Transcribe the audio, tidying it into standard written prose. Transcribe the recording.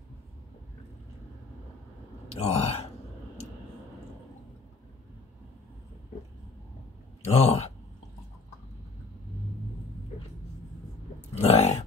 Ah. Ah.